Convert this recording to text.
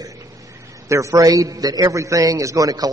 They're afraid that everything is going to collapse.